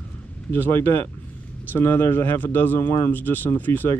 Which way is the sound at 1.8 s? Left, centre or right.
Left.